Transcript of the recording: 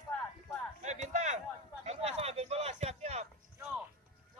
Bintang, kamu langsung ambil bola, siap-siap. Yo.